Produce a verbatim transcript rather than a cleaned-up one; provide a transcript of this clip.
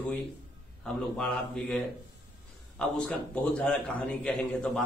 हुई, हम लोग बारात भी गए। अब उसका बहुत ज्यादा कहानी कहेंगे तो बात।